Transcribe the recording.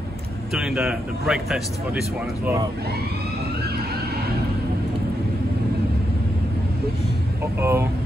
Doing the brake test for this one as well. Wow. Uh-oh.